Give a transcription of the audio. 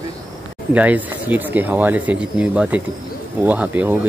Guys, seats के हवाले से जितनी भी बातें थी वो वहाँ पे हो गई।